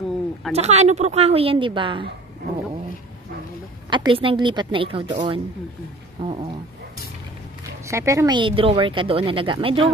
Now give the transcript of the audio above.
Ano, Tsaka ano, puro kahoy yan, di ba? Oo. Mabulok. At least naglipat na ikaw doon. Oo. Pero may drawer ka doon nalaga. May drawer.